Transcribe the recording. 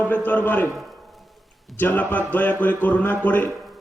রবের দরবারে জাল্লা পাক দয়া করে করুণা করে।